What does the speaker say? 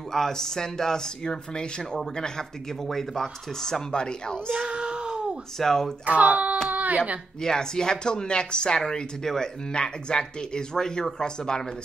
Send us your information, or we're going to have to give away the box to somebody else. No! So, Con! Yep. Yeah, so you have till next Saturday to do it, and that exact date is right here across the bottom of the